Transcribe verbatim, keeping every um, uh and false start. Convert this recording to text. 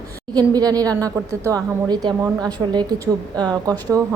Chicken biryani রান্না করতে তো আহামরি তেমন আসলে কিছু কষ্ট।